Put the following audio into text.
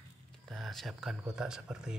Kita siapkan kotak seperti